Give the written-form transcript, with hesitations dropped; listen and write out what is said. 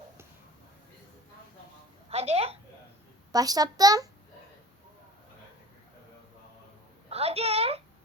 Hadi. Başlattım. Hadi.